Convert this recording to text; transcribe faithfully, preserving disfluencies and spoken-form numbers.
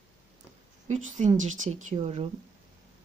üç zincir çekiyorum.